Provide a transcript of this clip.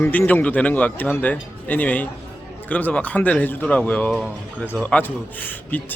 딩 정도 되는 것 같긴 한데 anyway, 그러면서 막 환대를 해주더라고요. 그래서 아, 저 BT.